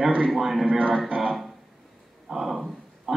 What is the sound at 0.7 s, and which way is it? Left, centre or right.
Speech, right.